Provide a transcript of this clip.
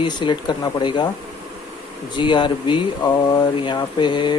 Select करना पड़ेगा, GRB, और यहाँ पे है।